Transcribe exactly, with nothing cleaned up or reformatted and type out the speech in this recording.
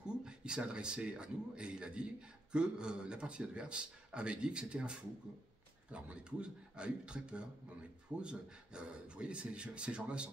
Coup, il s'est adressé à nous et il a dit que euh, la partie adverse avait dit que c'était un faux. Alors mon épouse a eu très peur. Mon épouse, euh, vous voyez, ces, ces gens-là sont